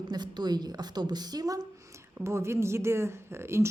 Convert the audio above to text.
Не в той автобус сіла, бо він їде іншою.